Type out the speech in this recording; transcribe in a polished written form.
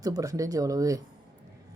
10% எவ்வளவு?